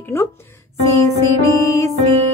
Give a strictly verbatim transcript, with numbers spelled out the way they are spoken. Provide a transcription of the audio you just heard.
C C D C.